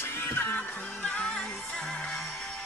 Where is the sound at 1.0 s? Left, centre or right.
Centre.